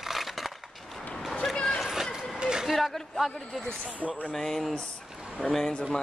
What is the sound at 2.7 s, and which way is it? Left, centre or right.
Speech, centre.